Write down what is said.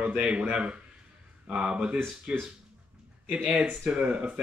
Day, whatever. But this just, it adds to the effect.